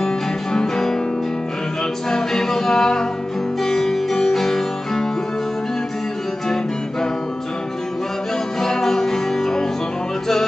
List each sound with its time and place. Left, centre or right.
0.0 s music: centre
2.0 s music: centre
8.5 s music: centre